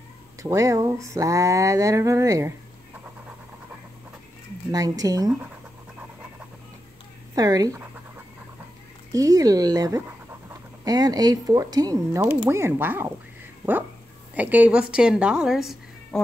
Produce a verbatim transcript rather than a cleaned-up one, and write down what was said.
twelve, slide that over there. nineteen, thirty, eleven, and a fourteen. No win. Wow. Well, that gave us ten dollars.